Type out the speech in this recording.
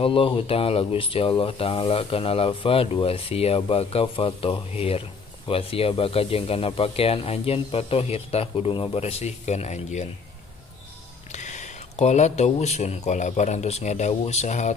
Allah Ta'ala Gusti Allah Ta'ala kana lafad wa thiyabaka fatahhir, wa thiyabaka jeung kana pakaian anjeun, fatahhir tah kudu ngabersihkeun anjeun. Qala Tawusun qala parantos ngadawuh saha.